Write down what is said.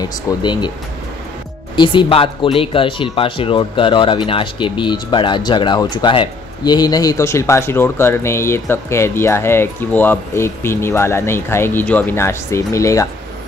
को देंगे। इसी बात को लेकर शिल्पा शिरोडकर और अविनाश के बीच बड़ा झगड़ा हो चुका है। यही नहीं तो शिल्पा शिरोडकर ने ये तक कह दिया है कि वो अब एक भी निवाला नहीं खाएगी जो अविनाश से मिलेगा।